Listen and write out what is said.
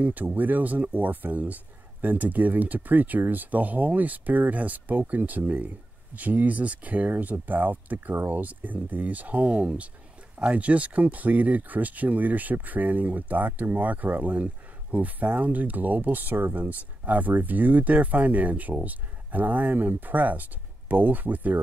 To widows and orphans than to giving to preachers. The Holy Spirit has spoken to me. Jesus cares about the girls in these homes. I just completed Christian leadership training with Dr. Mark Rutland, who founded Global Servants. I've reviewed their financials, and I am impressed both with their